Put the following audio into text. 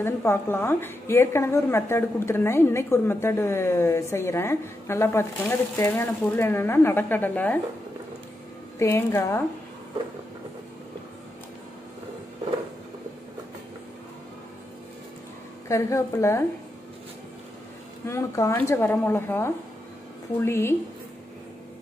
பார்க்கலாம். ஏற்கனவே ஒரு மெத்தடு கொடுத்துருந்தேன், இன்னைக்கு ஒரு மெத்தடு செய்கிறேன், நல்லா பார்த்துக்கோங்க. அதுக்கு தேவையான பொருள் என்னென்னா நடக்கடலை, தேங்காய், கருவேப்பிலை, 3 காஞ்ச வரமிளகா, புளி.